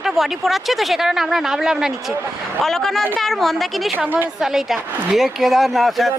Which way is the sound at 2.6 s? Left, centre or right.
Centre.